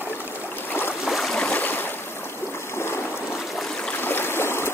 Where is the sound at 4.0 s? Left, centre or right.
Left.